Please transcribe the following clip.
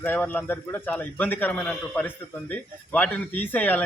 డ్రైవర్లందరికీ కూడా చాలా ఇబ్బందికరమైన పరిస్థితి ఉంది. వాటిని తీసేయాలని.